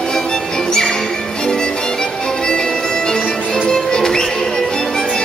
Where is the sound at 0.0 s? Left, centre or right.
Centre.